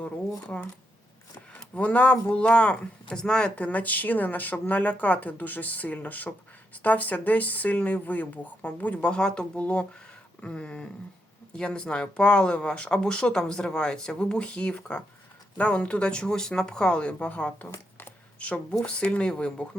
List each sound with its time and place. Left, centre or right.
0.5 s speech: left
1.7 s speech: left